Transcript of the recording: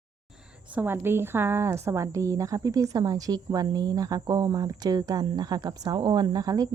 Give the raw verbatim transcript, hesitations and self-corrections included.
สวัสดีค่ะ สวัสดีนะคะ พี่ๆสมาชิกวันนี้นะคะ ก็มาเจอกันนะคะกับสาวออนนะคะเลข